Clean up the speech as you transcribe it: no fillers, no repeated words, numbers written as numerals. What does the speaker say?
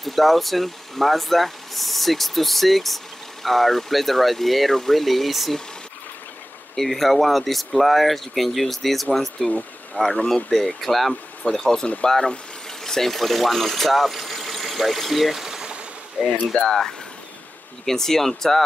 2000 Mazda 626. Replace the radiator really easy. If you have one of these pliers, you can use these ones to remove the clamp for the hose on the bottom. Same for the one on top right here. And you can see on top.